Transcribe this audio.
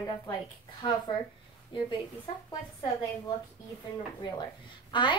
Of like cover your babies up with so they look even realer. I